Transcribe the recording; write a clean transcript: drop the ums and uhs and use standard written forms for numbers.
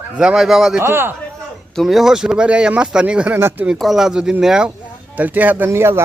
জামাই বাবা যে তুমি হসুর বাড়ি আইয়া মাস্তানি করে না, তুমি কলা যদি নেও তাহলে টেহাটা নিয়ে যাও।